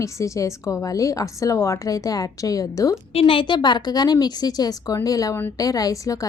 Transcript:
Mixie చేసుకోవాలి. అస్సలు water అయితే యాడ్ చేయొద్దు. దీన్ని అయితే బరకగానే మిక్సీ చేసుకోండి. ఇలా ఉంటే రైస్లో.